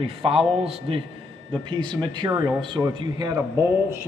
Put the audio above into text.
Fouls the piece of material. So if you had a bowl